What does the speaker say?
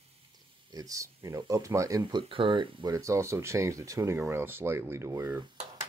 It's, you know, upped my input current, but it's also changed the tuning around slightly to where